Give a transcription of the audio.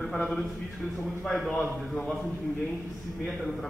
Preparadores físicos, eles são muito vaidosos, eles não gostam de ninguém que se meta no trabalho.